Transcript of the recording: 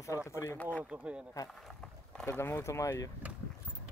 Fatto prima. Molto bene. Aspetta, molto meglio.